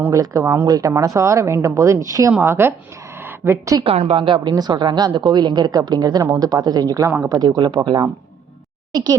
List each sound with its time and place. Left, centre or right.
0.1 s speech: right
2.4 s speech: right
3.2 s a sound: right
3.7 s a woman's voice: right
7.3 s speech: right
8.9 s a woman's voice: right